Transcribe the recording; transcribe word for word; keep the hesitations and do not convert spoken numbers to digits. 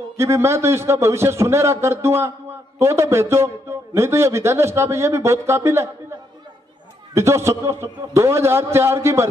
कि भी मैं तो इसका भविष्य सुनहरा कर दूंगा तो तो भेजो, नहीं तो ये विद्यालय स्टाफ है ये भी बहुत काबिल है। जो दो हजार चार की।